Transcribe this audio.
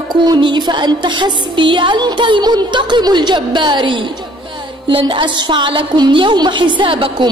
كوني فأنت حسبي، أنت المنتقم الجبار. لن أشفع لكم يوم حسابكم.